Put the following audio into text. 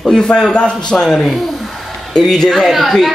Who your favorite gospel singer then? If you just had to pick.